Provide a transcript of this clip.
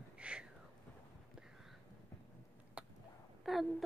And